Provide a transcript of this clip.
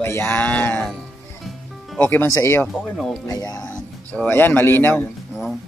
Ayan. Okay man sa iyo. Okay na okay. Ayan. So, ayan, malinaw. Oh.